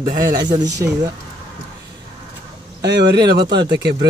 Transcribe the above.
حيل عشان الشيء ذا. اي ورينا بطالتك يا.